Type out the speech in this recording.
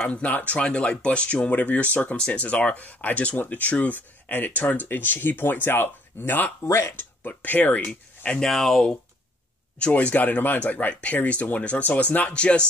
I'm not trying to like bust you on whatever your circumstances are. I just want the truth. And it turns, and he points out not Rhett, but Perry. And now Joy's got in her mind, like, right, Perry's the one that's so it's not just